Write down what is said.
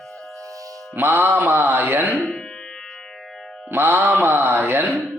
மாமாயன் மாமாயன்.